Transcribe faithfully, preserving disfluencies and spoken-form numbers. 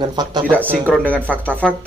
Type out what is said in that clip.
Fakta-fakta. Tidak sinkron dengan fakta-fakta.